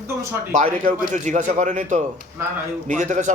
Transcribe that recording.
একদম সঠিক। বাইরে কেউ কিছু জিজ্ঞাসা করেনি তো? না না। নিজে থেকে সব।